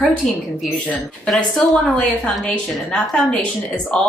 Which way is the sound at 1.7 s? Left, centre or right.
Centre.